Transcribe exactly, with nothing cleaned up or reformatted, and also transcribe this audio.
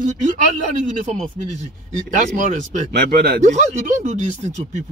You, you ordinary uniform of military, it has more respect. My brother, because you don't do this thing to people.